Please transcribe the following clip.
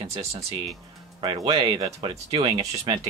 Consistency right away. That's what it's doing. It's just meant to